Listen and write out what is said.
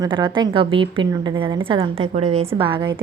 తర్వాత ఇంకా బియ్యం పిండి ఉంటుంది కదండి, సో అదంతా కూడా వేసి బాగా అయితే.